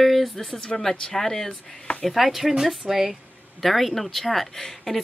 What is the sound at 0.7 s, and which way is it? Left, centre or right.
Speech, centre.